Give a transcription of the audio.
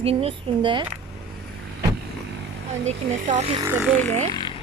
Çizginin üstünde. Öndeki mesafesi de böyle.